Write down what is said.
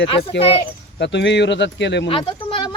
असं किंवा का तुम्ही विरोधात केलंय म्हणून? आता तुम्हाला.